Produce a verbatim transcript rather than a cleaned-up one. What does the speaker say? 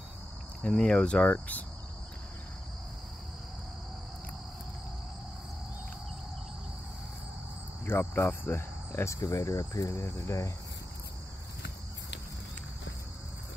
In the Ozarks. Dropped off the excavator up here the other day.